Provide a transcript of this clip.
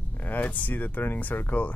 Let's see the turning circle.